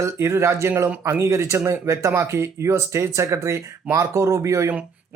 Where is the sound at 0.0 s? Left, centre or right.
Right.